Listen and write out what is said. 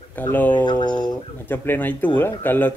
Kalau macam plan hari tu lah, kalau.